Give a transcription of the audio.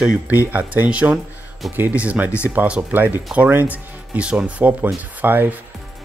Sure you pay attention. Okay, this is my DC power supply. The current is on 4.5.